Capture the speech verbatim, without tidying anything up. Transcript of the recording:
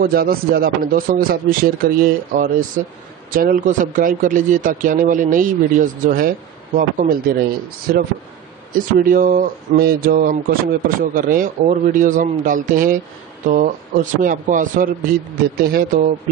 ज़्यादा से ज़्यादा अपने दोस्तों के साथ भी शेयर करिए और इस चैनल को सब्सक्राइब कर लीजिए ताकि आने वाली नई वीडियोस जो है वो आपको मिलती रहें। सिर्फ इस वीडियो में जो हम question paper show कर रहे हैं और वीडियोस हम डालते हैं तो उसमें आपको आंसर भी देते हैं, तो।